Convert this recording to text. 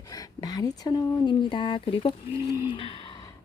12,000원입니다. 그리고.